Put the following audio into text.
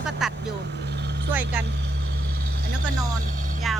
ก็ตัดอยู่ ช่วยกัน อันนี้ก็นอนยาว